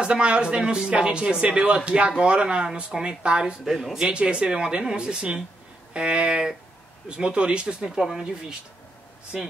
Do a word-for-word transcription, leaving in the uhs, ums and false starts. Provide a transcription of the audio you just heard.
Das maiores denúncias que a gente recebeu aqui agora na, nos comentários. Denúncia? A gente recebeu uma denúncia, sim. É, os motoristas têm problema de vista. Sim.